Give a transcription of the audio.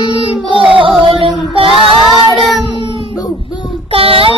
പോലും പാടും.